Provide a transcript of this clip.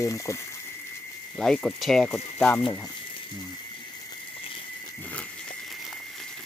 ลืมกด ไลค์กดแชร์กดติดตามหน่อยครับ